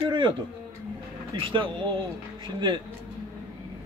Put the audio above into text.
Yürüyordu. İşte o şimdi.